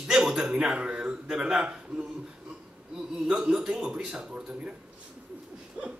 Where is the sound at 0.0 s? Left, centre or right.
Centre.